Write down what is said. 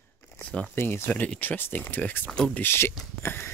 So I think it's very interesting to explore this shit.